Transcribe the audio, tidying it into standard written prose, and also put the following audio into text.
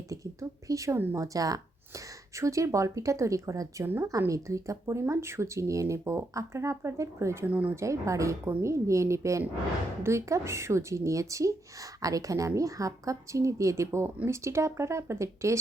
খেতে কিন্তু ভীষণ মজা। সুজির বলপিঠা তৈরি করার জন্য আমি 2 কাপ পরিমাণ সুজি নিয়ে নেব। আপনারা আপনাদের প্রয়োজন অনুযায়ী বাড়িয়ে কমিয়ে নিয়ে নেবেন। 2 কাপ সুজি নিয়েছি আর এখানে আমি হাফ কাপ চিনি দিয়ে দেব। মিষ্টিটা আপনারা আপনাদের টেস্ট